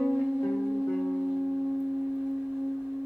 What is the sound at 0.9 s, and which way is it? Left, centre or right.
Music, centre.